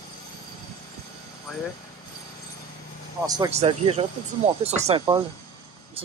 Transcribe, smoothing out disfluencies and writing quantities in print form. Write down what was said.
Vous voyez, François Xavier, j'aurais peut-être dû monter sur Saint-Paul.